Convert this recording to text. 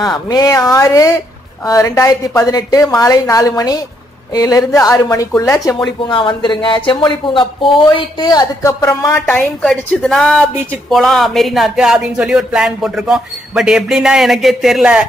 மே 6, 2018 மாலை 4 மணில இருந்து 6 மணிக்குள்ள செம்மொழி பூங்கா வந்துருங்க. செம்மொழி பூங்கா போயிட்டு அதுக்கப்புறமா டைம் கடிச்சதுன்னா பீச்சுக்கு போலாம் மெரினாக்கு அப்படின்னு சொல்லி ஒரு பிளான் போட்டிருக்கோம். பட் எப்படின்னா எனக்கே தெரியல.